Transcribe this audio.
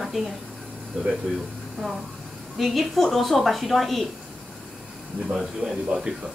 Nothing eh. The vet to you. Oh. They give food also, but she don't want eat. They must give antibiotics.